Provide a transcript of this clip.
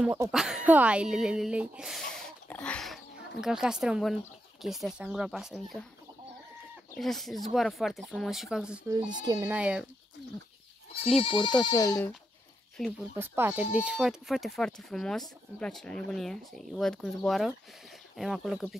Opa, hai, le, le, le, le. Încălca strâmb în chestia asta, în groapa asta mică. Așa se zboară foarte frumos și fac tot felul de scheme în aer, flipuri, tot felul de flipuri pe spate. Deci foarte, foarte, foarte frumos. Îmi place la nebunie să-i văd cum zboară. Avem acolo.